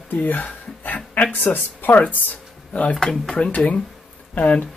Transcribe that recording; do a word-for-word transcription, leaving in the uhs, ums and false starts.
The excess parts that I've been printing, and